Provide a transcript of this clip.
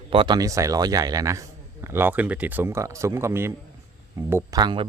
เพราะตอนนี้ใส่ล้อใหญ่แล้วนะ ล้อขึ้นไปติดซุ้มก็มี บุบพังไป